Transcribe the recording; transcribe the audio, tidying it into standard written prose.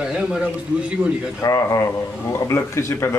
है हमारा, बस दूसरी घोड़ी का था। हाँ हाँ हाँ, वो अबलख से पैदा।